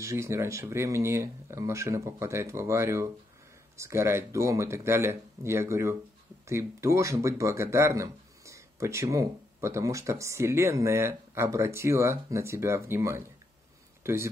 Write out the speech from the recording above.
Жизни раньше времени, машина попадает в аварию, сгорает дом и так далее. Я говорю, ты должен быть благодарным. Почему? Потому что Вселенная обратила на тебя внимание. То есть